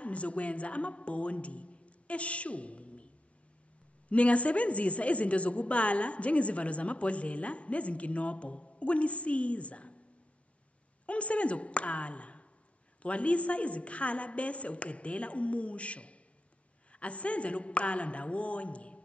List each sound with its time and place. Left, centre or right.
0.0 s a woman's voice: left
4.1 s a woman's voice: left
11.1 s a woman's voice: left